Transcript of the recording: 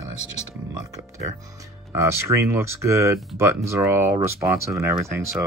That's just a muck up there. Screen looks good. Buttons are all responsive and everything. So